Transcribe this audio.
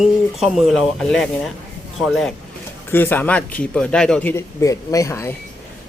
ข้อมือเราอันแรกเนี่ยนะข้อแรกคือสามารถขี่เปิดได้โดยที่เบสไม่หาย